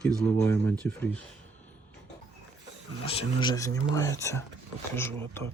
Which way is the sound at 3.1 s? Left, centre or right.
Centre.